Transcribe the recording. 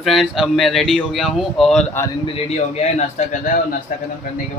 Friends अब मैं ready हो गया हूँ और आर्यन भी रेडी हो गया है, नाश्ता कर रहा है। और नाश्ता खत्म करने के